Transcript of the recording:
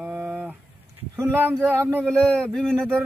শুনলাম যে আপনি বলে বিভিন্ন ধরনের।